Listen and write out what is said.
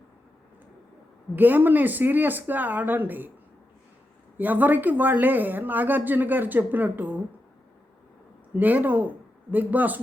గేమ్ని సీరియస్గా ఆడండి. ఎవరికి వాళ్ళే నాగార్జున గారు చెప్పినట్టు నేను బిగ్ బాస్.